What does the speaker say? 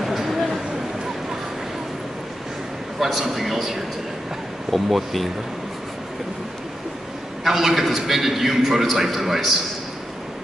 I brought something else here today. One more thing인가? Have a look at this bended Hume prototype device.